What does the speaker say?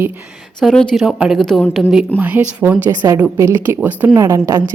సరోజీరావు అడుగుతూ ఉంటుంది. మహేష్ ఫోన్ చేశాడు, పెళ్ళికి వస్తున్నాడంట అని.